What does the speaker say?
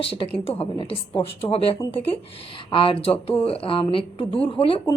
সেটা কিন্তু হবে না, এটা স্পষ্ট হবে এখন থেকে। আর যত মানে একটু দূর হলেও কোনো